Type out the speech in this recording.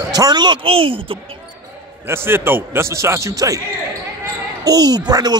Turn and look. Ooh. That's it, though. That's the shot you take. Ooh, Brandon was.